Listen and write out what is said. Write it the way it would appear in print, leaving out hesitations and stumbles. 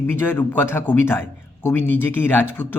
দিগ্বিজয়ের রূপকথা কবিতায় কবি নিজেকেই রাজপুত্র।